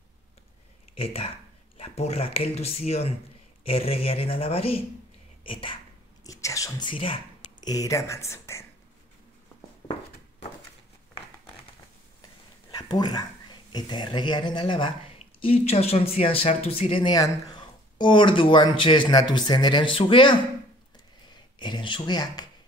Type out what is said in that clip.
Eta lapurrak heldu zion erregearen alabari eta itsasontzira eraman zuten. Lapurra eta erregearen alaba itsasontzian sartu zirenean, orduantxe esnatu zen herensugea. Herensugeak.